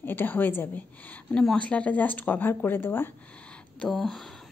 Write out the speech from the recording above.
এটা হয়ে যাবে, মানে মশলাটা জাস্ট কভার করে দেওয়া। তো।